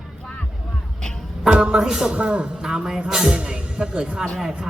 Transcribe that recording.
ตามมาให้เจ้าข้า ตามมาให้ข้าได้ไง ถ้าเกิดข้าได้ข้า